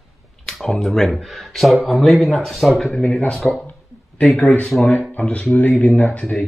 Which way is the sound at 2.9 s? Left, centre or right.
Left.